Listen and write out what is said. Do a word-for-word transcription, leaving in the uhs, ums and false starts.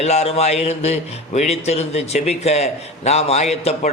எல்லாருமாயிருந்து விழித்திருந்து ஜெபிக்க நாம் ஆயத்தப்பட.